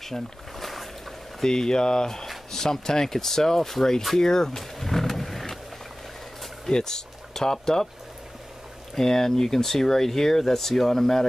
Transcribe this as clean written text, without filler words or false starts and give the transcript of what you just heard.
The sump tank itself right here, it's topped up, and you can see right here that's the automatic.